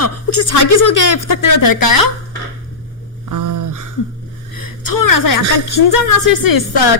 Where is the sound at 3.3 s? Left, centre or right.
Right.